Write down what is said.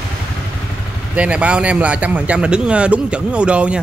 Đây này bao anh em là 100% là đứng đúng chuẩn ô đô nha.